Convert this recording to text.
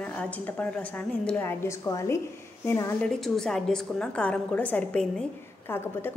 చింతపండు రసాన్ని ఇందులో యాడ్ చేసుకోవాలి. నేను ఆల్రెడీ చూసి యాడ్ చేసుకున్న, కారం కూడా సరిపోయింది. కాకపోతే.